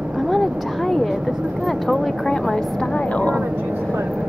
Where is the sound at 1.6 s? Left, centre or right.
Centre.